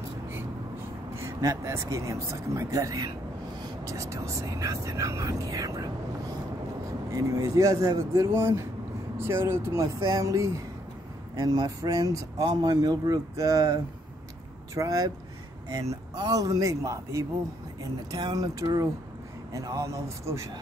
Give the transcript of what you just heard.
Not that skinny, I'm sucking my gut in. Just don't say nothing, I'm on camera. Anyways, you guys have a good one. Shout out to my family and my friends, all my Millbrook tribe, and all the Mi'kmaq people in the town of Truro and all Nova Scotia.